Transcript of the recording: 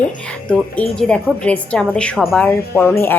তো এই যে দেখো ড্রেসটা আমাদের সবার পরনে।